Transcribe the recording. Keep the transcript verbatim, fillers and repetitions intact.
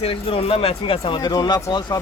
শুধু ওড়না ম্যাচিং আছে আমাদের, ওড়না ফল সব।